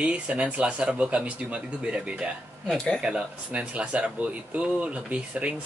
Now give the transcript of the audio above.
Senin, Selasa, Rabu, Kamis, Jumat itu beda-beda. Oke. Kalau Senin, Selasa, Rabu itu lebih sering.